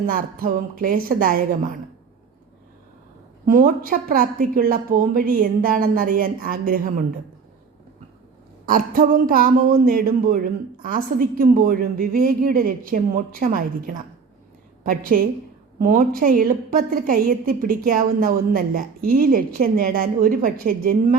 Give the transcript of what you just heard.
എന്ന അർത്ഥവും ക്ലേശദായകമാണ്. മോക്ഷപ്രാപ്തിക്കുള്ള പോംവഴി എന്താണെന്നറിയാൻ ആഗ്രഹമുണ്ട്. അർത്ഥവും കാമവും നേടുമ്പോഴും ആസ്വദിക്കുമ്പോഴും വിവേകിയുടെ ലക്ഷ്യം മോക്ഷമായിരിക്കണം. പക്ഷേ മോക്ഷം എളുപ്പത്തിൽ കയ്യെത്തി പിടിക്കാവുന്ന ഒന്നല്ല. ഈ ലക്ഷ്യം നേടാൻ ഒരുപക്ഷെ.